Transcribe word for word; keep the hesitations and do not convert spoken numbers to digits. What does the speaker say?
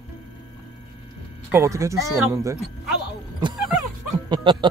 아빠가 어떻게 해줄 수가 없는데. 아우 아우.